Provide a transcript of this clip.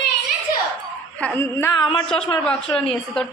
হ্যাঁ, না, আমার চশমার বাক্সটা নিয়ে এসেছি তোর।